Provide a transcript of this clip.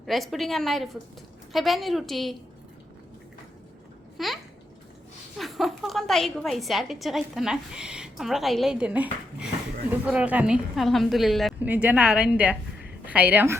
Rice pudding আর নাই রে ফুত, খাইবানি রুটি? হুম, এখন তাই গো পাইছে, আর কিছু খাইতো না। আমরা খাইলাই দেনে দুপুরের খানি। আলহামদুলিল্লাহ, নিজে না আরাইন দেয়া খাইরাম।